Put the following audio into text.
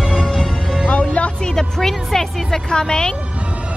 Oh, Lottie, the princesses are coming.